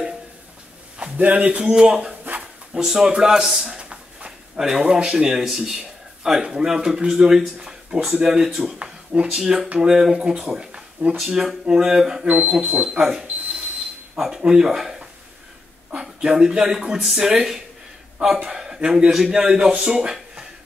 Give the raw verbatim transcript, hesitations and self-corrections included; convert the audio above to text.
Dernier tour, on se replace. Allez, on va enchaîner hein, ici. Allez, on met un peu plus de rythme pour ce dernier tour. On tire, on lève, on contrôle. On tire, on lève et on contrôle. Allez, hop, on y va. Hop, gardez bien les coudes serrés. Hop, et engagez bien les dorsaux.